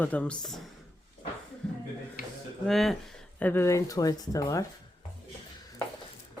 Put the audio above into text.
Odamız. Ve ebeveyn tuvaleti de var.